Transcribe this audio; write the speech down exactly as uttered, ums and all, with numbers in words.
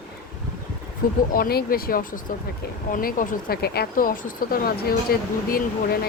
ফুপু অনেক বেশি অসুস্থ থাকে, অনেক অসুস্থ থাকে। এত অসুস্থতার মাঝেও যে দুদিন ভরে।